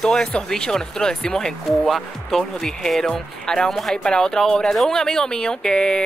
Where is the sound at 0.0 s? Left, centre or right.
Centre.